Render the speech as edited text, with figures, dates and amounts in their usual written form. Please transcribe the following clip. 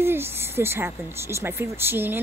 This happens. It's my favorite scene in